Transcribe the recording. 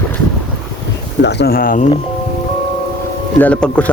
Lakas ng hangin. Ilalapag ko sa